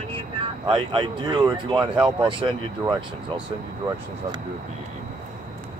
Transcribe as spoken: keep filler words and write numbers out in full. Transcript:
I, I do. If you want help, I'll send you directions. I'll send you directions how to do it via email.